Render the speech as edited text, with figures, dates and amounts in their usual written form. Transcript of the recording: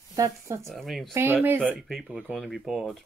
That's That means famous. 30 people are going to be bored.